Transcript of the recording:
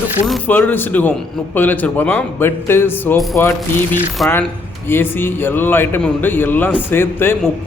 Full furnished home 30 லட்ச ரூபாய் தான். Bed, sofa, TV, fan, AC எல்லா ஐட்டமும் உண்டு. எல்லாம் சேர்த்து.